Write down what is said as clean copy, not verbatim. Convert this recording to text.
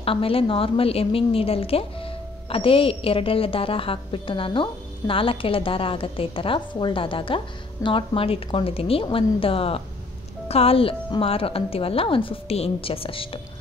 ಆಮೇಲೆ normal hemming ನೀಡಲ್ಗೆ ಅದೇ ಎರಡೆಳೆ ದಾರ ಹಾಕಿಬಿಟ್ಟು ನಾನು ನಾಲ್ಕೆಳೆ ದಾರ ಆಗುತ್ತೆ ಈ ಥರ ಫೋಲ್ಡ್ ಆದಾಗ ನಾಟ್ ಮಾಡಿ ಇಟ್ಕೊಂಡಿದ್ದೀನಿ. ಒಂದು ಕಾಲು ಮಾರು ಅಂತೀವಲ್ಲ, ಒಂದು 50 ಇಂಚಸ್ ಅಷ್ಟು.